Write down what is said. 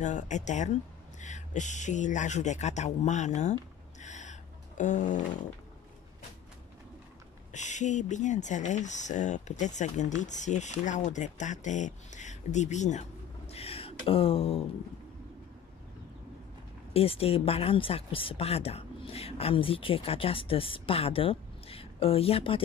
Etern și la judecata umană și, bineînțeles, puteți să gândiți și la o dreptate divină. Este balanța cu spada. Am zice că această spadă, ea poate